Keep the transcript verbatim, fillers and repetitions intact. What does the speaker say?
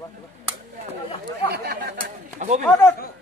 Aku.